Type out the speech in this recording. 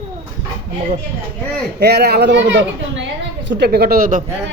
এ আরে আলাদাভাবে দাও, ছোট্ট একটা কাটা দাও।